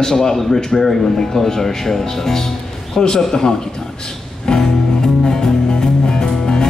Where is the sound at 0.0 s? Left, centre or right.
Centre.